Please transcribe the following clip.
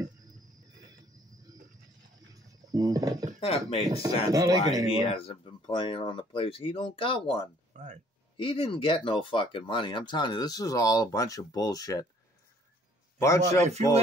That makes sense why he hasn't been playing on the plays. He don't got one. Right. He didn't get no fucking money. I'm telling you, this is all a bunch of bullshit. Bunch of bullshit.